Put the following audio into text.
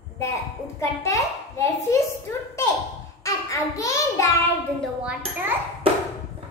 The woodcutter refused to take and again dived in the water.